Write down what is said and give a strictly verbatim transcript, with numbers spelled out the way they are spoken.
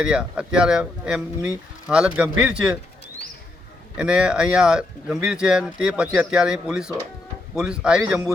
અત્યારે એમની હાલત ગંભીર છે, એને અહીંયા ગંભીર છે અને તે પછી અત્યારે પોલીસ પોલીસ આવી જંબુ.